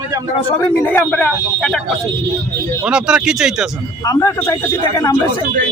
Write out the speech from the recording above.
তারা সবই মিলেই আমরা অ্যাটাক করছে। এখন আপনারা কি চাইতেছেন? আমরা একটা চাইতেছি, দেখেন, আমরা।